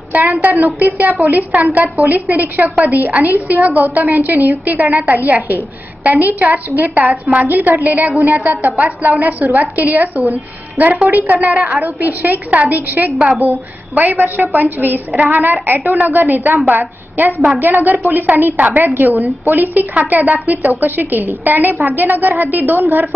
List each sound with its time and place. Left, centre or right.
0.2 s a woman's voice: right